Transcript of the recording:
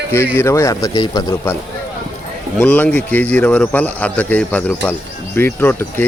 KG 20, అర్ధ KG 10 రూపాయలు. ముల్లంగి కేజీ 20 రూపాయలు, అర్ధ కేజీ 10 రూపాయలు. బీట్రూట్.